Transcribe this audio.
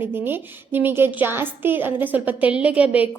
ಇದ್ದೀನಿ. ನಿಮಗೆ ಜಾಸ್ತಿ ಅಂದರೆ ಸ್ವಲ್ಪ ತೆಳ್ಳಗೆ ಬೇಕು.